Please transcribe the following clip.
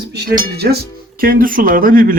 Pişirebileceğiz. Kendi sularda birbirlerine.